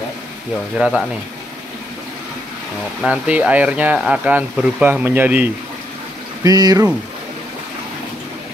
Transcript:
Yo, diratakne. Nanti airnya akan berubah menjadi biru.